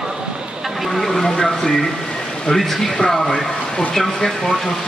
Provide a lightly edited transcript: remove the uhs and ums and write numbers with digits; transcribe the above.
O demokracii, lidských právech, občanské společnosti.